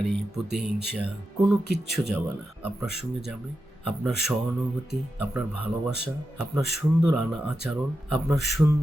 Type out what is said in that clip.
প্রতিহিংসা কোনো কিচ্ছু যাবে না। আপনার সঙ্গে যাবে আপনার সহানুভূতি, আপনার ভালোবাসা, আপনার সুন্দর আচরণ, আপনার সুন্দর।